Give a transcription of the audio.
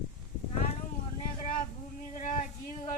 ನಾನು ಮೂರನೇ ಗ್ರಹ ಭೂಮಿ ಗ್ರಹ ಜೀವಿಗಳು.